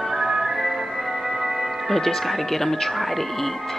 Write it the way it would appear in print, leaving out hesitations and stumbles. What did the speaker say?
But just gotta get them to try to eat.